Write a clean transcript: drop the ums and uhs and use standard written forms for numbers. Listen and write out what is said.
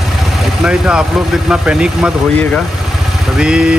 इतना ही था, आप लोग इतना पैनिक मत होइएगा। कभी।